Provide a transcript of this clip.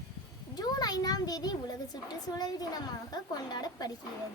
June 5ஆம் தேதி உலக சுற்றுச்சூழல் தினமாக கொண்டாடப்படுகிறது.